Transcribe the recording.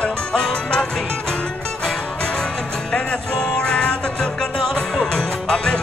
Of my feet. And I swore out I took another pull. My best.